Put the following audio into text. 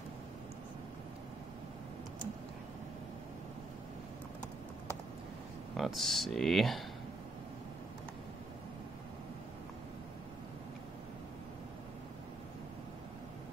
Let's see.